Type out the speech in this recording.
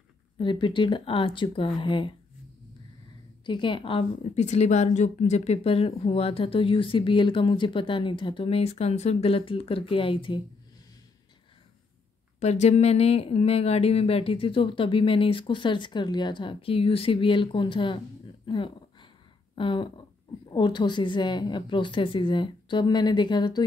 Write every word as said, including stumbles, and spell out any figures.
Repeated आ चुका है। ठीक है, अब पिछली बार जो जब पेपर हुआ था तो you C B L का मुझे पता नहीं था, तो मैं इसका आंसर गलत करके आई थी। पर जब मैंने मैं गाड़ी में बैठी थी तो तभी मैंने इसको सर्च कर लिया था कि you C B L कौन सा ऑर्थोसिस है या प्रोस्थेसिस है। तो अब मैंने देखा था तो।